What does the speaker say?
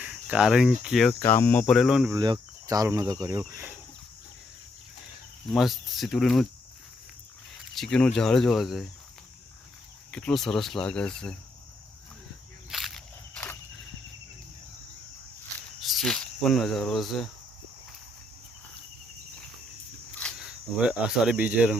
કારણ કે કામમાં પડેલો ને બ્લોગ ચાલુ નતો કર્યો. મસ્ત સીતુડીનું ચીકીનું ઝાડ જોવા છે, કેટલું સરસ લાગે છે. સુપર નજારો છે. હવે આ સારી બીજે.